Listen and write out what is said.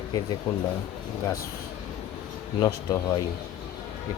যে কোনটা গাছ নষ্ট হয়।